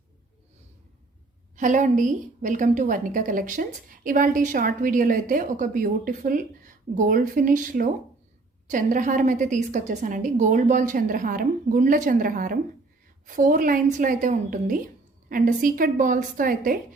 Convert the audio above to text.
Hello అండి, welcome to Varnika collections. ఇవాళ short వీడియోలో అయితే ఒక బ్యూటిఫుల్ గోల్డ్ ఫినిష్లో చంద్రహారం అయితే తీసుకొచ్చేసానండి. గోల్డ్ బాల్ చంద్రహారం, గుండ్ల చంద్రహారం, 4 లైన్స్లో అయితే ఉంటుంది. అండ్ సీక్రెట్ బాల్స్తో అయితే.